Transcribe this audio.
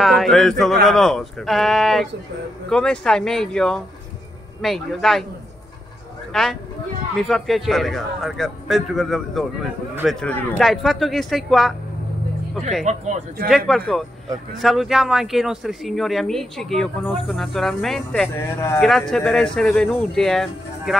Questo lo conosco. Come stai? Meglio? Meglio, dai. Eh? Mi fa piacere. Penso che devo smettere di nuovo. Dai, il fatto che stai qua, ok. C'è qualcosa. Okay. Salutiamo anche i nostri signori amici che io conosco naturalmente. Buonasera, grazie per essere venuti.